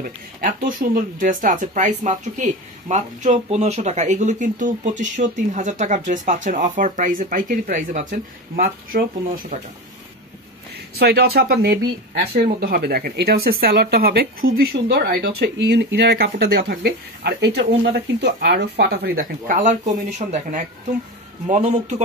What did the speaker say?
এত সুন্দর ড্রেসটা আছে, প্রাইস মাত্র কি মাত্র 1500 টাকা। এগুলো কিন্তু 2500 3000 টাকার ড্রেস পাচ্ছেন অফার প্রাইসে, পাইকারি প্রাইসে পাচ্ছেন মাত্র 1500 টাকা। সো এটা হচ্ছে আপনার নেভি অ্যাশের মধ্যে হবে। দেখেন এটা হচ্ছে স্যালোয়ারটা হবে খুবই সুন্দর, আর এটা হচ্ছে ইনারের কাপড়টা দেওয়া থাকবে। আর এটার ওড়নাটা কিন্তু আরো ফাটাফাটি। দেখেন কালার কম্বিনেশন দেখেন একদম মনোমুগ্ধকর।